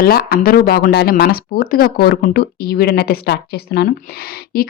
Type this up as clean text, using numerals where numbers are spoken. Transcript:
అందరూ బాగుండాలని మనస్ఫూర్తిగా కోరుకుంటూ ఈ వీడియోని అయితే స్టార్ట్ చేస్తున్నాను. ఈ